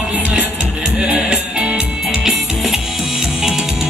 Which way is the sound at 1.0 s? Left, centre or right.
Right.